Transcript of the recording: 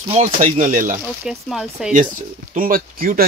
Small size ನಲ್ಲಿ ಎಲ್ಲ. Okay, small size. S, ತುಂಬಾ ಕ್ಯೂಟ್.